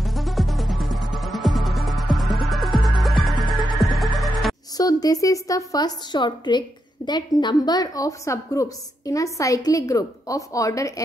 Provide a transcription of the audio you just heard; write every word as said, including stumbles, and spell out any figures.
So this is the first short trick, that number of subgroups in a cyclic group of order